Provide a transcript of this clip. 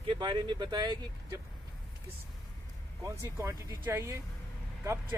के बारे में बताया कि जब कौन सी क्वांटिटी चाहिए, कब।